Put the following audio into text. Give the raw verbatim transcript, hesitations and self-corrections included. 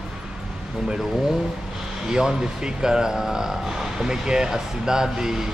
Número um, e onde fica, como é que é a cidade.